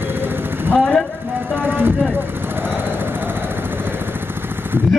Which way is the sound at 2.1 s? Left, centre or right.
Right.